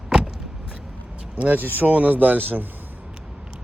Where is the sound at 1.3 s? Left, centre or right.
Right.